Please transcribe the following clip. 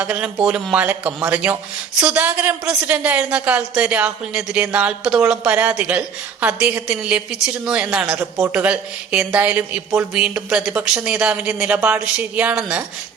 സുധാകരൻ പോലും മലക്കം മറിഞ്ഞു. സുധാകരൻ പ്രസിഡന്റായിരുന്ന കാലത്ത് രാഹുലിനെതിരെ 40ഓളം പരാതികൾ അദ്ദേഹത്തിന് ലഭിച്ചിരുന്നു എന്നാണ് റിപ്പോർട്ടുകൾ. എന്തായാലും ഇപ്പോൾ വീണ്ടും പ്രതിപക്ഷ നേതാവിന്റെ നിലപാട് ശരിയാണെന്ന്